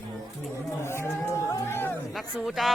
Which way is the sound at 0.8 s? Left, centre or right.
Left.